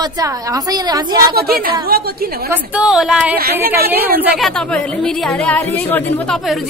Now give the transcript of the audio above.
बच्चा हँसाइ हँसी आएको बच्चा कस्तो होला यही हुन्छ क्या। तपाईँहरूले मिडियाहरूले आएर यही गरिदिनु भयो। तपाईँहरू।